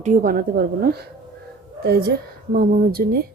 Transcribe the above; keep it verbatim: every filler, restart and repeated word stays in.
রুটিও বানাতে পারবো না, তাই যে মামামের জন্যে।